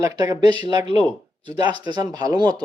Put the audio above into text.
লাখ টাকা বেশি লাগলেও যদি আসতে চান ভালো মতো।